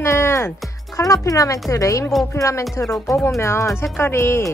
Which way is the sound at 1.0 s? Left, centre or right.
Left.